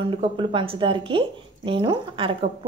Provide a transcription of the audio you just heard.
2 కప్పులు పంచదారకి నేను అరకప్పు.